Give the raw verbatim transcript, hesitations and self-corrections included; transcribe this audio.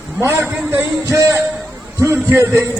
Mardin deyince Türkiye deyince.